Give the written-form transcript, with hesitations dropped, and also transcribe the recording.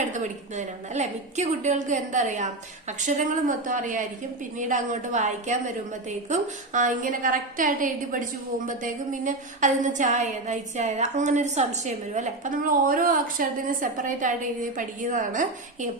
എടുത്ത് പഠിക്കുന്നതിനാണ് അല്ലെ. മിക്ക കുട്ടികൾക്കും എന്തറിയാം, അക്ഷരങ്ങൾ മൊത്തം അറിയായിരിക്കും. പിന്നീട് അങ്ങോട്ട് വായിക്കാൻ വരുമ്പോഴത്തേക്കും ഇങ്ങനെ കറക്റ്റായിട്ട് എഴുതി പഠിച്ചു പോകുമ്പോഴത്തേക്കും പിന്നെ അതിന്ന് ചായ ഏതാ ഇച്ച ഏതാ അങ്ങനെ ഒരു സംശയം വരും അല്ലെ. അപ്പൊ നമ്മൾ ഓരോ അക്ഷരത്തിനും സെപ്പറേറ്റ് ആയിട്ട് എഴുതി പഠിക്കുന്നതാണ്.